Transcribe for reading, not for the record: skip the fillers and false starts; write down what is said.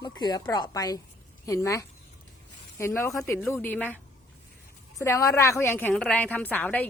มะเขือเปราะไป เห็นไหม เห็นไหมว่าเขาติดลูกดีไหม แสดงว่ารากเขายังแข็งแรงทำสาวได้